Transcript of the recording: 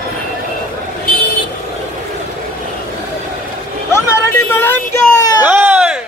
Sowmya Reddy ಮೇಡಮ್ಗೆ.